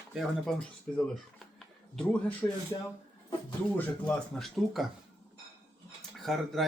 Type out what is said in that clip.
Я його, напевно, що собі залишу. Друге, що я взяв, дуже класна штука. Hard Drive.